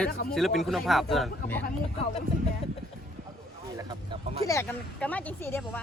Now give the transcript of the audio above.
ศิลปินคุณภาพตัวนั้น ก็บอกให้หมู่เขาจังซี่แหม นี่แหละครับกับประมาณ ที่แรกกันก็มาจังซี่เด้บอกว่า